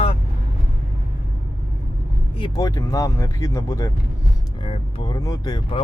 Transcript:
І потім нам необхідно буде повернути.